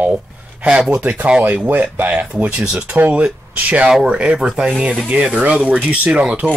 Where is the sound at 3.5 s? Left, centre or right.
Right.